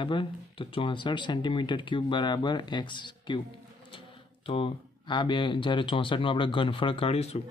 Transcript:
બરાબર? તો 64 centimetre cube બરાબર એક્સ ક્યુબ. તો આ બે જ્યારે 64નું આપણે ઘનફળ કાઢીશું.